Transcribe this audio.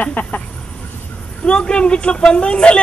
Programme గిట్ల బంద్ అయిందా?